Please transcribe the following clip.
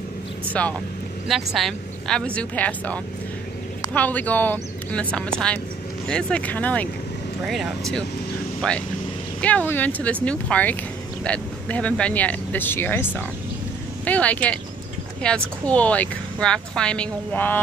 So next time, I have a ZooPass, so probably go in the summertime. It is like kind of like bright out too. But yeah, we went to this new park that they haven't been yet this year, so they like it. He has cool like rock climbing wall.